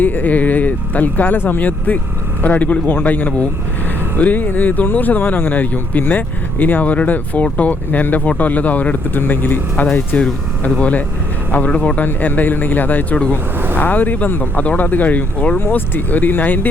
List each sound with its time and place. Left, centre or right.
0.0 s speech: left